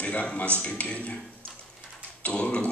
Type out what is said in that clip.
Era más pequeña. Todo lo